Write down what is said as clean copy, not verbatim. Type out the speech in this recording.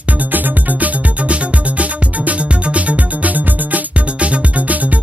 (no speech)